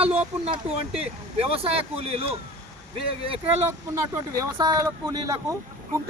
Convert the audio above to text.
లోపు ఉన్నటువంటి వ్యవసాయ కూలీలు, ఎకరాలోపు ఉన్నటువంటి వ్యవసాయ కూలీలకు కుంట.